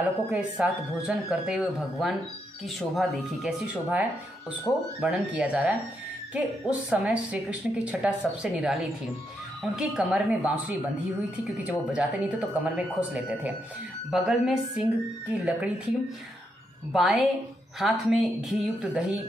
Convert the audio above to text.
बालकों के साथ भोजन करते हुए भगवान की शोभा देखी। कैसी शोभा है उसको वर्णन किया जा रहा है कि उस समय श्री कृष्ण की छटा सबसे निराली थी। उनकी कमर में बांसुरी बंधी हुई थी, क्योंकि जब वो बजाते नहीं थे तो कमर में खोस लेते थे। बगल में सिंह की लकड़ी थी, बाएं हाथ में घी युक्त दही।